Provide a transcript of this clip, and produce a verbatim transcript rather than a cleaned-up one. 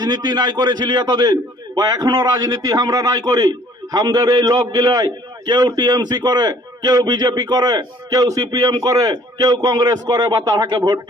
রাজনীতি নাই করেছিলি এতদিন বা এখনো রাজনীতি আমরা নাই করি। আমাদের এই লোক গিলাই কেউ টিএমসি করে, কেউ বিজেপি করে, কেউ সিপিএম করে, কেউ কংগ্রেস করে বা তাহাকে ভোট।